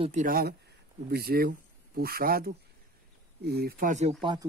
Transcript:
Tirar o bezerro puxado e fazer o parto.